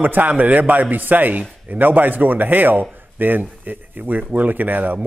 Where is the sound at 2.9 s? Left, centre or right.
Right.